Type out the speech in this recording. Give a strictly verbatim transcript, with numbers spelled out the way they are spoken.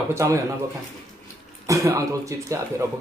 Aku chamai na bo kha. Ang to chips ke aphe ro.